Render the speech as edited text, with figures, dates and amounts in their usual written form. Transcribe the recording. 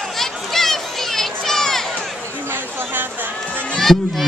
Let's go, CHS! You might as well have that. Third.